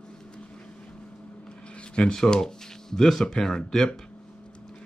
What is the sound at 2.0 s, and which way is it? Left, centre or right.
Speech, centre.